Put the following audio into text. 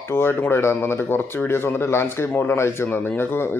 2 ആയിട്ടും കൂടെ ഇടാൻ വന്നിട്ട് കുറച്ച് വീഡിയോസ് വന്നിട്ട് ലാൻഡ്സ്കേപ്പ് മോഡിലാണ് അയച്ചു തന്നത്. നിങ്ങൾക്ക്.